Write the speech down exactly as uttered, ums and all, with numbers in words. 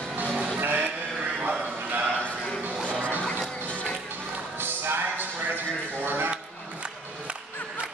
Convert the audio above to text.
Everyone nine. Side square three four nine.